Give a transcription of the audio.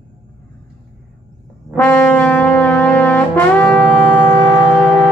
(no speech)